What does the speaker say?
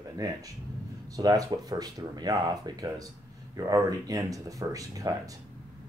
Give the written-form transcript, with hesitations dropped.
An inch. So that's what first threw me off, because you're already into the first cut.